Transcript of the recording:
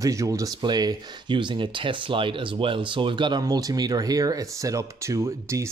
Visual display using a test slide as well. So we've got our multimeter here. It's set up to DC.